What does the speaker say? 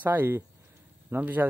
Sair. Em nome de Jesus.